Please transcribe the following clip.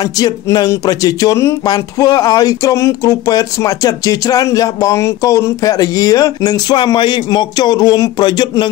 ជាតិនិងប្រជាជន បានធ្វើឲ្យក្រុមគ្រូពេទ្យស្ម័គ្រចិត្តជាច្រើនលះបង់កូនភរិយានិងស្វាមីមកចូលរួមប្រយុទ្ធនឹង។